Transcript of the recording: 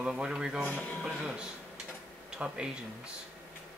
What are we going? What is this? Top agents.